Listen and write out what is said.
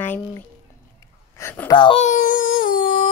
Boom!